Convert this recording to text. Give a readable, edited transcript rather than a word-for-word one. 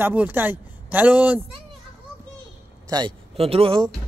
تعالوا تعي تعالوا هون. تعي بدكم تروحوا؟